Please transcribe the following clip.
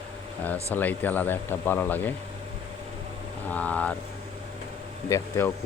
চালাইতে আলাদা একটা ভালো লাগে, আর দেখতেও।